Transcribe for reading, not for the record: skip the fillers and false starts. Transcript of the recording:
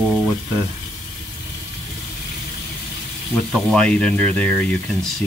With the light under there, you can see.